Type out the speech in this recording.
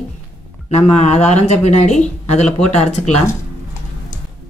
நம்ம அதை அரைஞ்ச பின்னாடி அதில் போட்டு அரைச்சிக்கலாம்.